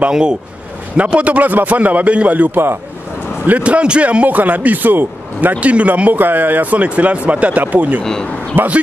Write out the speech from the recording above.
Bango na poto place bafanda, babengi baléopard. Le 30 juin ya mboka na biso na Kindu, na mboka ya Son Excellence Matata Ponyo, bazwi.